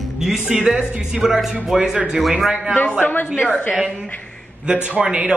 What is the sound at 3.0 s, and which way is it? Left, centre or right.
Speech, left.